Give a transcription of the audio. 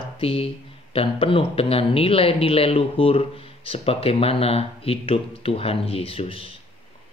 Dan penuh dengan nilai-nilai luhur sebagaimana hidup Tuhan Yesus.